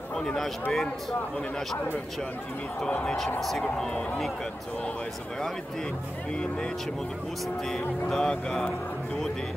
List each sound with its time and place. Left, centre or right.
0.1 s speech: centre
2.9 s speech: centre
3.3 s speech: centre
3.6 s speech: centre
7.7 s speech: centre